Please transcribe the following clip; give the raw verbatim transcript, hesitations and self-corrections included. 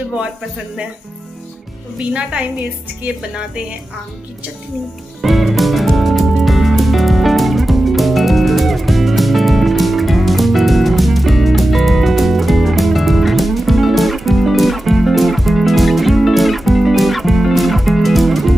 बहुत पसंद है। तो बिना टाइम वेस्ट किए बनाते हैं आम की चटनी।